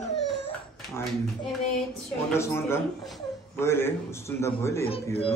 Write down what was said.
Aynen. Evet, şöyle Ondan sonra böyle üstünde böyle yapıyorum.